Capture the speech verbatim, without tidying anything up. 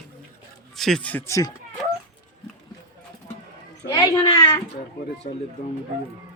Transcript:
ছি ছি ছি। এই শোনা। তারপরে চালের দাম দিও।